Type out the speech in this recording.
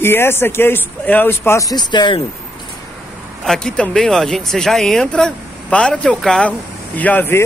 E essa aqui é o espaço externo. Aqui também, ó, você já entra, para teu carro e já vê.